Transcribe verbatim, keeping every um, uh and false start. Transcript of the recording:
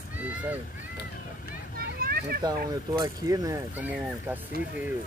Isso aí. Então, eu estou aqui, né, como cacique.